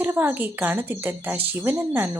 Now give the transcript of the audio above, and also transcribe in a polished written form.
ಭಯಂಕರವಾಗಿ ಕಾಣುತ್ತಿದ್ದಂಥ ಶಿವನನ್ನ.